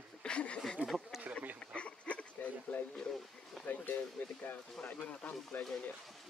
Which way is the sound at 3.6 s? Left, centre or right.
Left.